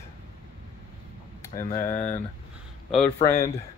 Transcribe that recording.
And then another friend.